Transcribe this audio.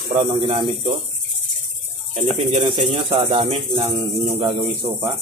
Brown ang ginamit ko. Kaya depende rin sa inyo sa dami ng inyong gagawing suka.